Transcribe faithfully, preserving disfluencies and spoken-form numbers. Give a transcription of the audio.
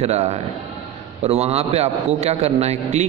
रहा है और वहाँ पे आपको क्या करना है, क्लिक।